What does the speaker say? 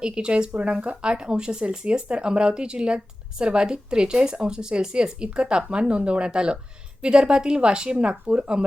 41.8 अंश सेल्सिअस तर अमरावती जिल्ह्यात सर्वाधिक 43 अंश सेल्सिअस इतकं तापमान नोंदवण्यात आलं. विदर्भातील वाशिम, नागपूर,